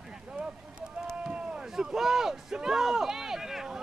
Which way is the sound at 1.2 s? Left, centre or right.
Centre.